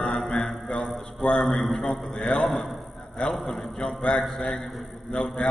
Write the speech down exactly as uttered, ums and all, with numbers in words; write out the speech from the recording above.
Blind man felt the squirming trunk of the elephant, elephant and jumped back, saying it was with no doubt.